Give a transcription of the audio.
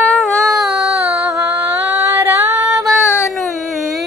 ಹಾರವನು.